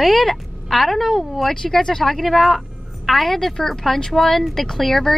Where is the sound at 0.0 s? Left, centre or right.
Centre.